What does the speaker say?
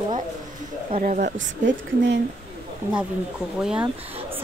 Барои успеть кунен, новинкаҳоян.